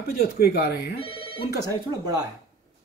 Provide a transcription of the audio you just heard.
पे जो अर्थक्वेक आ रहे हैं उनका साइज थोड़ा बड़ा है।